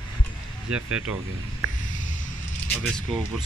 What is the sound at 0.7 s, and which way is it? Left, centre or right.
Speech, centre.